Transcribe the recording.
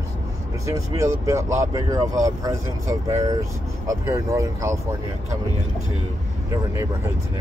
There seems to be a lot bigger of a presence of bears up here in Northern California coming into different neighborhoods and